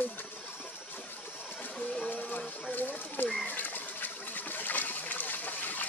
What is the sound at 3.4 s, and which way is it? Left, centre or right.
Water, left.